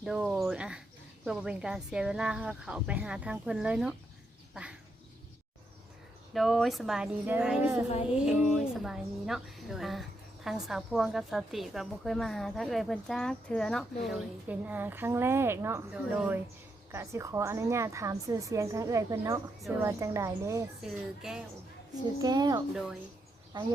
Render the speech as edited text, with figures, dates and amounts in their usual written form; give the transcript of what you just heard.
โดยอ่ะเพื่อบ่เป็นการเสียเวลาเราเข้าไปหาทางเพิ่นเลยเนาะไปโดยสบายดีเด้อ สบายดี โดยสบายดีเนาะ โดย ทางสาวพวงกับสาวติก็บ่เคยมาหาทางเอ่ยเพิ่นจักเทื่อเนาะ โดย เป็นครั้งแรกเนาะ โดย โดยก็สิขออนุญาตถามชื่อเสียงทางเอ่ยเพิ่นเนาะชื่อว่าจังใดเด้ ชื่อแก้ว ชื่อแก้ว โดย อายุ